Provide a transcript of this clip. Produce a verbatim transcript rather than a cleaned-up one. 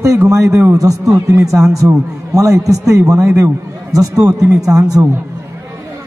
त्यस्तै घुमाइदेऊ जस्तो तिमी चाहन्छौ, मलाई त्यस्तै बनाइदेऊ जस्तो तिमी चाहन्छौ।